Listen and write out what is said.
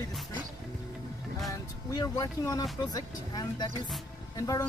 District, and we are working on a project, and that is environment.